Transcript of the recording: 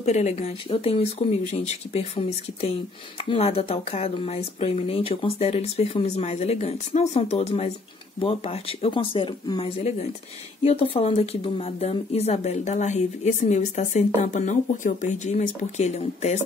Super elegante. Eu tenho isso comigo, gente, que perfumes que tem um lado atalcado mais proeminente, eu considero eles perfumes mais elegantes. Não são todos, mas boa parte eu considero mais elegantes. E eu tô falando aqui do Madame Isabelle da La Rive. Esse meu está sem tampa, não porque eu perdi, mas porque ele é um tester.